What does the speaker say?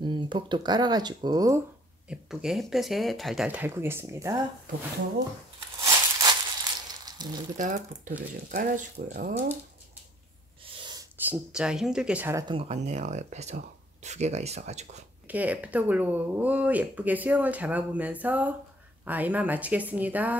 복도 깔아가지고 예쁘게 햇볕에 달달 달구겠습니다. 복토 여기다 복토를 좀 깔아주고요. 진짜 힘들게 자랐던 것 같네요. 옆에서 두 개가 있어가지고. 이렇게 애프터글로우 예쁘게 수영을 잡아보면서 이만 마치겠습니다.